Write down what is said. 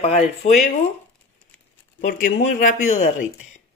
Apagar el fuego porque muy rápido derrite.